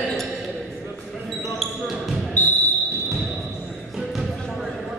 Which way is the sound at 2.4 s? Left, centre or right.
Left.